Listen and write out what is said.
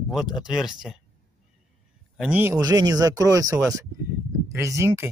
Вот отверстия. Они уже не закроются у вас резинкой.